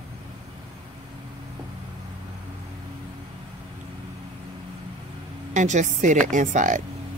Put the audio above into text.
And just sit it inside.